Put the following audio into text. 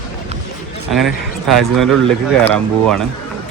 അങ്ങനെ താജ്മഹലിന്റെ ഉള്ളിലേക്ക് കയറാൻ പോവാണ്.